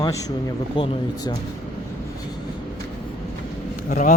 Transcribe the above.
Змащування виконується.